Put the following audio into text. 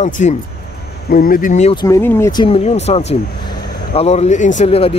سنتيم، المهم ما بين 180 200 مليون سنتيم. Alors الإنسان اللي غادي.